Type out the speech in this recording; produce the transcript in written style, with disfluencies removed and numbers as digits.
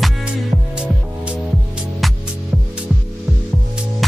(no speech)